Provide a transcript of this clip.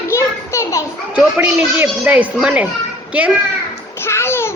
Gift દઈશ. ચોપડીની gift દઈશ મને? કેમ? ખાલી.